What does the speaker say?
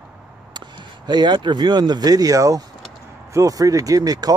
Hey, after viewing the video, feel free to give me a call.